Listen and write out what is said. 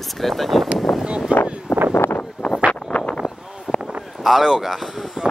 Skretanje. Ali evo ga.